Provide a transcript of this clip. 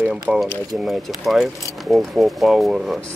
Impala 1995, all four power.